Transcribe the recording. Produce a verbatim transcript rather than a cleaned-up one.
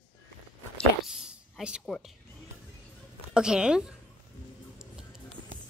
Yes, I scored. Okay.